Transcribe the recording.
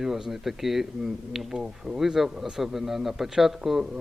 Серйозний такий був вызов, особливо на початку.